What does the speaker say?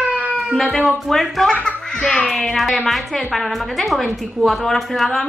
No tengo cuerpo de nada. Además, este es el panorama que tengo, 24 horas pegado a mí.